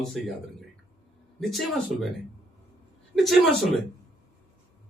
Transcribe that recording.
செய்யாதிருங்கள். நிச்சயமா சொல்வேனே, நிச்சயமா சொல்வேன்.